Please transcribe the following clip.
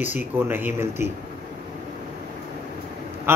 किसी को नहीं मिलती।